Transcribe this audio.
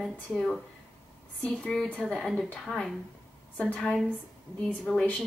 Meant to see through till the end of time. Sometimes these relationships